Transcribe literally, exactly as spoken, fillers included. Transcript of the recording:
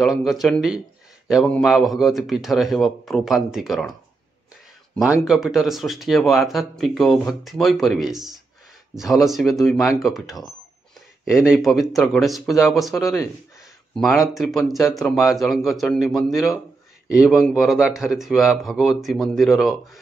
ଜଳଙ୍ଗଚଣ୍ଡୀ ଏବଂ ମା ଭଗବତୀ ପୀଠର ହେବ ରୂପାନ୍ତରୀକରଣ। ମାଙ୍କ ପୀଠରେ ସୃଷ୍ଟି ହେବ ଆଧ୍ୟାତ୍ମିକ ଓ ଭକ୍ତିମୟ ପରିବେଶ। ଝଲସିବେ ଦୁଇ ମାଙ୍କ ପୀଠ। ଏନେଇ ପବିତ୍ର ଗଣେଶ ପୂଜା ଅବସରରେ ମାଣତ୍ରୀ ପଞ୍ଚାୟତର ମା ଜଳଙ୍ଗଚଣ୍ଡୀ ମନ୍ଦିର ଏବଂ ବରଦାଠାରେ ଥିବା ଭଗବତୀ ମନ୍ଦିରର।